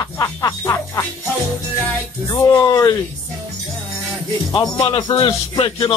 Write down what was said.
Boy. A man of respect, you know.